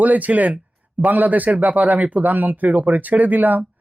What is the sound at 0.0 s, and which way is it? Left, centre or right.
Speech, right.